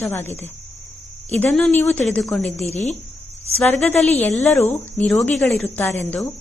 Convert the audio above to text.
ವಾಗಿದೆ. ಇದನ್ನು ನೀವು ತಿಳಿದುಕೊಂಡಿದ್ದೀರಿ, ಸ್ವರ್ಗದಲ್ಲಿ ಎಲ್ಲರೂ ನಿರೋಗಿಗಳಿರುತ್ತಾರೆಂದು.